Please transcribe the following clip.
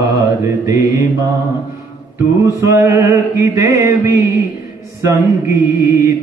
दे माँ, तू स्वर की देवी संगीत।